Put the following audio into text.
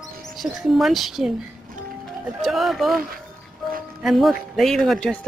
She looks like a munchkin. Adorable. And look, they even got dressed